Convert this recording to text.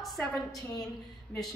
17 missionaries.